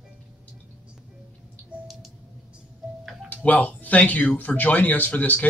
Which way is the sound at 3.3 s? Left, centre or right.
Left.